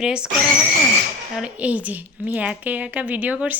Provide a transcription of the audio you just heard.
Press করা হয় না, তাহলে এই যে আমি একে একা ভিডিও করছি।